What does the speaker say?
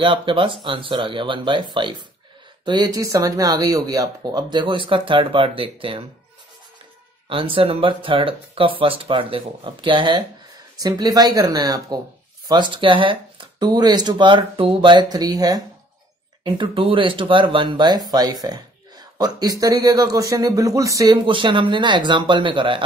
आपके पास आंसर आ गया 1/5। तो ये चीज समझ में आ गई होगी आपको। अब देखो इसका थर्ड पार्ट देखते हैं हम। Answer number third का फर्स्ट पार्ट देखो। अब क्या है, सिंप्लीफाई करना है आपको। फर्स्ट क्या है, 2 raise to power 2/3 है into 2 raise to power 1/5 है। और इस तरीके का क्वेश्चन, ये बिल्कुल सेम क्वेश्चन हमने ना एग्जाम्पल में करा है।